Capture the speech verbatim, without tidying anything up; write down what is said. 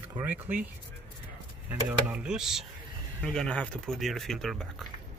Correctly, and they are not loose. We're gonna have to put the air filter back.